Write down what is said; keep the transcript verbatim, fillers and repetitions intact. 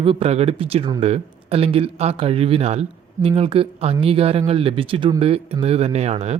പ്രകടിപ്പിച്ചിട്ടുണ്ട്, അല്ലെങ്കിൽ ആ കഴിവിനാൽ നിങ്ങൾക്ക് അംഗീകാരങ്ങൾ ലഭിച്ചിട്ടുണ്ട് എന്നത് തന്നെയാണ്.